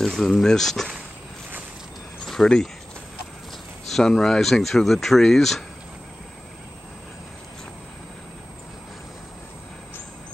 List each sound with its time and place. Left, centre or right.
0.0 s speech: centre
2.2 s speech: centre
3.9 s speech: centre